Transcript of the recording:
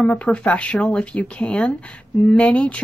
From a professional if you can. Many